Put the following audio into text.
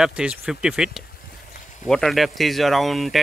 Depth is 50 feet. Water depth is around 10.